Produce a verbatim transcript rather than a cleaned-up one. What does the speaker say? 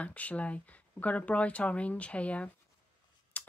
Actually, we've got a bright orange here.